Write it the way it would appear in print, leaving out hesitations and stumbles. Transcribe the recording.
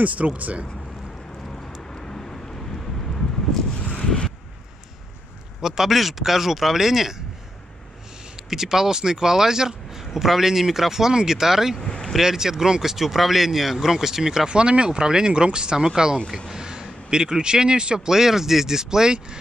Инструкция. Вот поближе покажу управление. Пятиполосный эквалайзер, управление микрофоном, гитарой, приоритет громкости, управление громкостью микрофонами, управление громкостью самой колонкой. Переключение, все, плеер, здесь дисплей.